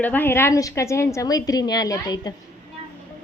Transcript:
बाहेर अनुष्काच्या ह्यांच्या मैत्रिणी आल्या त्या इथं.